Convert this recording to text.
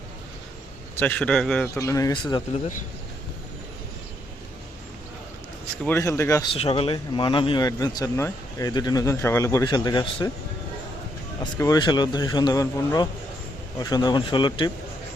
400 টাকা করে তুলে নিয়ে গেছে যাত্রীদের। আজকে বরিশাল থেকে আসছে সকালে মানামি ও অ্যাডভেঞ্চার নয়, এই দুটি নৌযান সকালে বরিশাল থেকে আসছে। আজকে বরিশালের উদ্দেশ্যে সুন্দরবন 15 ও সুন্দরবন 16 ট্রিপ।